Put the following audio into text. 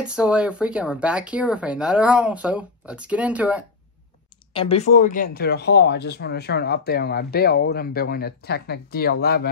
It's the Lego Freak, and we're back here with another haul, so let's get into it. And before we get into the haul, I just want to show an update on my build. I'm building a Technic D11.